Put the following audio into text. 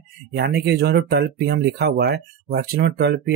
यानी कि जो 12 PM लिखा हुआ है वो एक्चुअली में 12 PM।